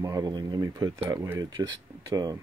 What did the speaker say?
Modeling, let me put it that way. It just